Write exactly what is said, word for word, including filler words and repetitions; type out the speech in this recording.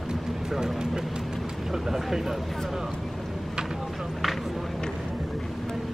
長いな。